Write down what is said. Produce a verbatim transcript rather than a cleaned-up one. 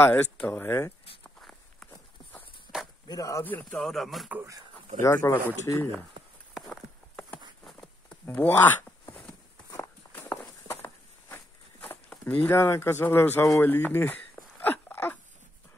Esto, ¿eh? Mira, ha abierto ahora Marcos. Ya con la cuchilla. ¡Buah! Mira la casa de los abuelines.